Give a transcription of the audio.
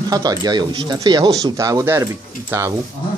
Hát adja, jó Isten. Figyelj, hosszú távú, derbi távú.